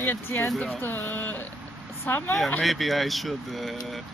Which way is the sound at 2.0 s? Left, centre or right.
Left.